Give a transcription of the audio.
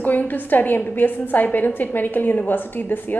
Going to study MBBS in Siberian State Medical University this year.